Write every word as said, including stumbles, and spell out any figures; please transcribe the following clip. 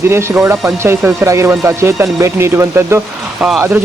ದಿನೇಶ್ ಗೌಡ, ಪಂಚಾಯತ್ ಸದಸ್ಯರಾಗಿರುವಂತಹ ಚೇತನ್ ಭೇಟಿ ನೀಡುವಂಥದ್ದು. ಅದರ.